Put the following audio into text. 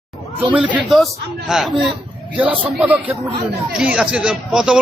জমিল ফিরদোস। হ্যাঁ। আমি জেলা সম্পাদক, ক্ষেতমজুর ইউনিয়ন। কি আজকে পথ?